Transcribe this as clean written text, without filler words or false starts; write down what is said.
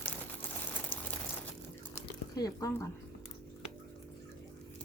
ขยับกล้องก่อน